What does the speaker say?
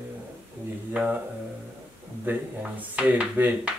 اللي هي B، يعني C B.